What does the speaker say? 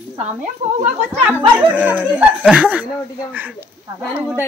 സമയം പോവുക.